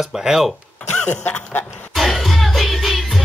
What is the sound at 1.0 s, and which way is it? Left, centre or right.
Cough, left.